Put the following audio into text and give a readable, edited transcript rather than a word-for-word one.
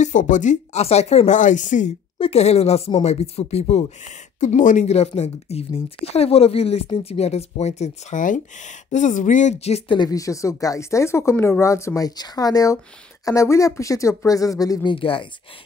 For body as I carry my eyes see. Make a hello now, small my beautiful people. Good morning, good afternoon, good evening to each and every one of you listening to me at this point in time. This is Real Gist Television. So guys, thanks for coming around to my channel, and I really appreciate your presence. Believe me, guys.